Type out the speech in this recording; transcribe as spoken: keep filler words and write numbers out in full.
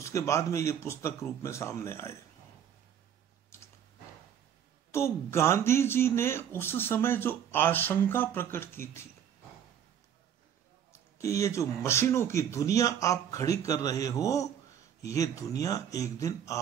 उसके बाद में ये पुस्तक रूप में सामने आए। तो गांधी जी ने उस समय जो आशंका प्रकट की थी कि ये जो मशीनों की दुनिया आप खड़ी कर रहे हो, ये दुनिया एक दिन।